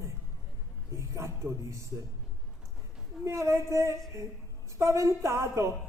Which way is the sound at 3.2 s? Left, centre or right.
Right.